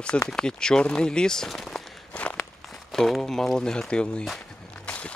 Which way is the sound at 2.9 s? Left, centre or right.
Centre.